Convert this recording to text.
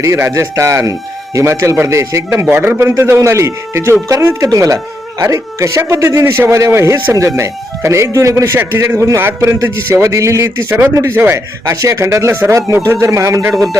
राजस्थान, हिमाचल प्रदेश एकदम बॉर्डरपर्यंत जाऊन आली. त्याचे उपकार नाहीत का तुम्हाला? अरे, कशा पद्धतीने सेवा द्यावा हेच समजत नाही. कारण 1 जून 1948 पासून आजपर्यंत जी सेवा दिलेली आहे ती सर्वात मोठी सेवा आहे. आशिया खंडातलं सर्वात मोठं जर महामंडळ कोणतं?